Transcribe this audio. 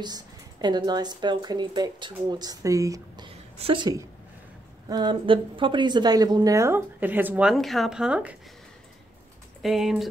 And a nice balcony back towards the city. The property is available now. It has one car park and